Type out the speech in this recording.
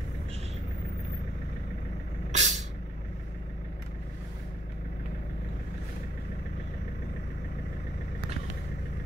X.